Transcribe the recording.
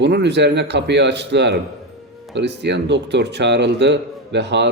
Bunun üzerine kapıyı açtılar. Hristiyan doktor çağrıldı ve.